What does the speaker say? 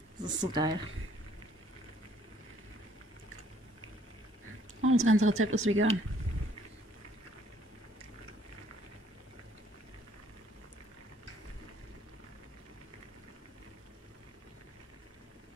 Das ist so geil. Und das ganze Rezept ist vegan.